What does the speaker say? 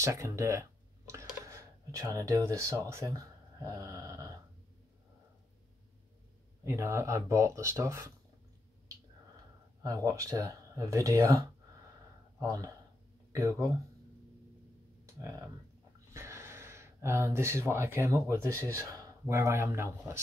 Second day of trying to do this sort of thing. You know, I bought the stuff. I watched a video on Google, and this is what I came up with. This is where I am now, let's